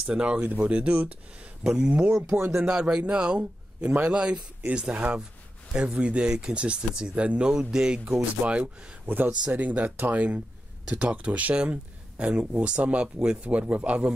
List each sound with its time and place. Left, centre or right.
0.0 s speech: right
9.0 s a man's voice: right